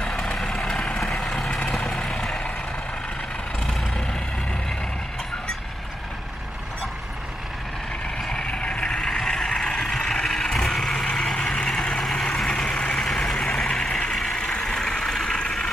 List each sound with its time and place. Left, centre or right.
0.0 s vehicle: centre
1.9 s vehicle: centre
8.3 s vehicle: centre